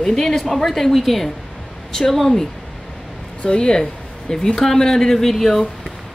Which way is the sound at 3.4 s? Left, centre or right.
Left.